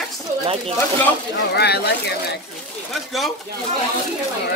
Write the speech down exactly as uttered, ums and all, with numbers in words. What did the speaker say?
Nike. Let's go. All right, I like Air Maxes. Let's go.